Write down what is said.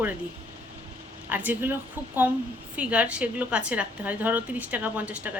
করে দিই। আর যেগুলো খুব কম ফিগার সেগুলো কাছে রাখতে হয়, ধরো 30 টাকা 50 টাকা।